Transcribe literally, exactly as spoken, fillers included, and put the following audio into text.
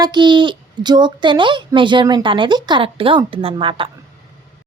మనకి జోక్తేనే మెజర్మెంట్ అనేది కరెక్ట్గా ఉంటుందన్నమాట.